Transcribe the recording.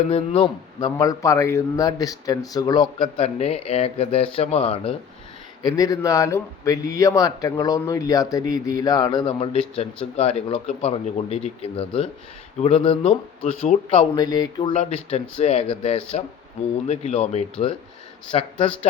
നിന്നും നമ്മൾ പറയുന്ന ഡിസ്റ്റൻസുകളൊക്കെ തന്നെ ഏകദേശമാണ്. എന്നിരുന്നാലും വലിയ മാറ്റങ്ങളൊന്നും ഇല്ലാത്ത രീതിയിലാണ് നമ്മൾ ഡിസ്റ്റൻസും കാര്യങ്ങളൊക്കെ പറഞ്ഞുകൊണ്ടിരിക്കുന്നത്. ഇവിടെ നിന്നും തൃശ്ശൂർ ടൗണിലേക്കുള്ള ഡിസ്റ്റൻസ് ഏകദേശം 3 കിലോമീറ്റർ. സക്സസ്.